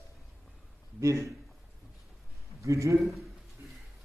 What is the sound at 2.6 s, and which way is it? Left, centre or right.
Speech, right.